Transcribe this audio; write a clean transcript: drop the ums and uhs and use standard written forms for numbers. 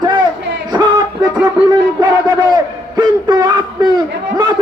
সব কিছু বিলীন করে দেবে, কিন্তু আপনি।